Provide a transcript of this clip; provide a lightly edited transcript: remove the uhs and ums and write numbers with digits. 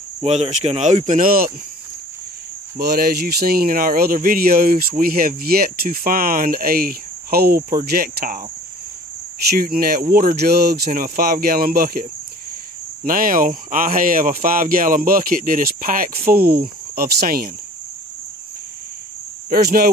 Whether it's going to open up. But as you've seen in our other videos, we have yet to find a whole projectile shooting at water jugs in a 5-gallon bucket. Now I have a 5-gallon bucket that is packed full of sand. There's no